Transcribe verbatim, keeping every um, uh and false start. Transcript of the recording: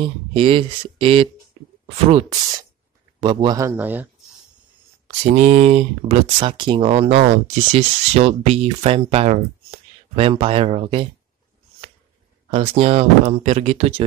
He is eat fruits, buah-buahan lah ya. Sini blood sucking. Oh no, this is should be vampire. Vampire, oke. Okay? Harusnya vampir gitu, cuy.